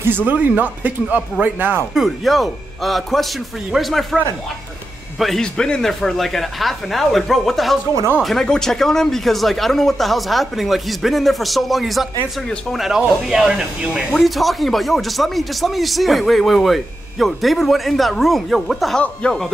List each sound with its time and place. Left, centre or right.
0.0 s speech: right
2.0 s speech: centre
5.2 s speech: centre
18.9 s speech: centre